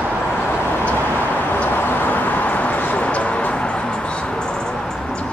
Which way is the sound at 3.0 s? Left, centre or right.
Left.